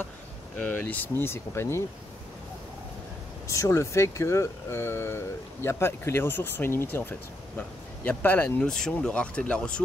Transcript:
Les Smith et compagnie, sur le fait que, y a pas, que les ressources sont illimitées en fait. Voilà. Il n'y a pas la notion de rareté de la ressource.